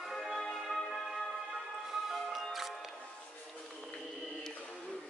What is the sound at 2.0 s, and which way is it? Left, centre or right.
Music, centre.